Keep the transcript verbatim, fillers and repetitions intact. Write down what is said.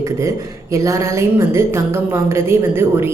இருக்குது. எல்லாராலையும் வந்து தங்கம் வாங்குறதே வந்து ஒரு.